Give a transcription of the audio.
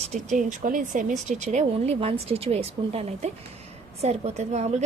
Stitch చేయించుకోవాలి. ఇది semi స్టిచ్డే, only 1 stitch వేసుకుంటానైతే సరిపోతుంది. మామూలుగా.